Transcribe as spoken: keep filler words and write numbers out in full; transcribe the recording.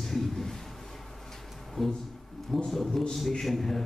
Feet. Because most of those patients have.